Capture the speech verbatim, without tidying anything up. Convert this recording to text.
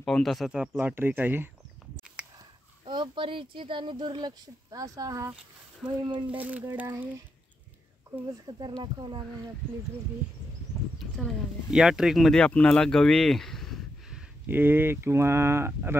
पाऊण तासाचा आपला ट्रेक आहे. अपरिचित आणि दुर्लक्षित असा हा महिमंडणगड आहे. खूपच खतरनाक होणार आहे आपली ट्रिप ही. चला जाऊया. या ट्रेकमध्ये आपणाला गवे हे किंवा.